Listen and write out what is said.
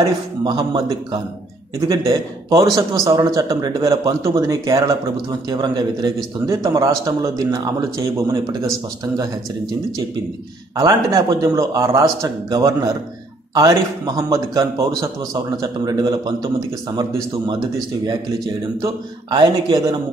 ఆరిఫ్ మహమ్మద్ ఖాన్. ఎందుకంటే పౌరసత్వ సవరణ చట్టం 2019ని కేరళ ప్రభుత్వం తీవ్రంగా వ్యతిరేకిస్తుంది. తమ రాష్ట్రంలో దీన్ని అమలు చేయబోమని ఇప్పటికే స్పష్టంగా హెచ్చరించింది, చెప్పింది. అలాంటి నేపథ్యంలో ఆ రాష్ట్ర గవర్నర్ ఆరిఫ్ మహమ్మద్ ఖాన్ పౌరసత్వ సవరణ చట్టం 2019కి సమర్థిస్తూ మద్దతిస్తూ వ్యాఖ్యలు చేయడంతో ఆయనకి ఏదైనా